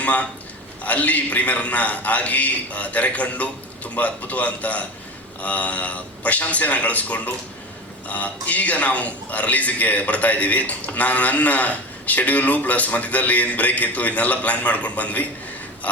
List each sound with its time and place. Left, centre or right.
0.0 s a man's voice: left